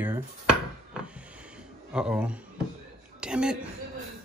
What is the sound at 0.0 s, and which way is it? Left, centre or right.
Speech, centre.